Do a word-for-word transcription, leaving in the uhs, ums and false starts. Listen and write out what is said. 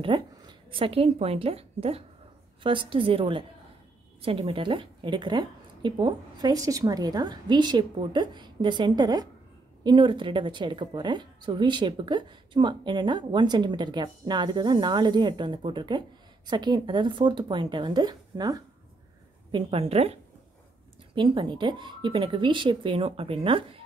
Second பாயிண்டில் இந்த first ஜீரோவில் சென்டிமீட்டரில் எடுக்கிறேன். இப்போது ஃப்ளை ஸ்டிச் மாதிரியே தான் we shape போட்டு இந்த சென்டரை இன்னொரு த்ரெட்டை வச்சு எடுக்க போகிறேன். ஸோ we ஷேப்புக்கு சும்மா என்னென்னா one centimetre gap, நான் அதுக்கு தான் நாலு இதையும் எடுத்து வந்து போட்டிருக்கேன். செகண்ட் அதாவது ஃபோர்த்து பாயிண்ட்டை வந்து நான் பின் பண்ணுறேன். பின் பண்ணிவிட்டு இப்போ எனக்கு we shape வேணும் அப்படின்னா